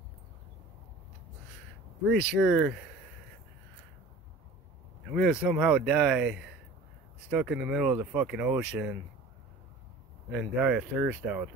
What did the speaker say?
Pretty sure I'm gonna somehow die stuck in the middle of the fucking ocean and die of thirst out